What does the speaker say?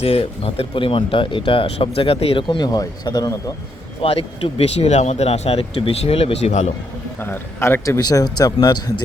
যে ভাতের পরিমাণটা, এটা সব জায়গাতেই এরকমই হয় সাধারণত। তো আরেকটু বেশি হলে, আমাদের আশা আরেকটু বেশি হলে বেশি ভালো। আর আরেকটা বিষয় হচ্ছে আপনার।